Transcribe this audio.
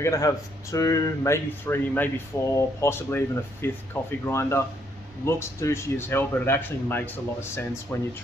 We're gonna have two, maybe three, maybe four, possibly even a fifth coffee grinder. Looks douchey as hell, but it actually makes a lot of sense when you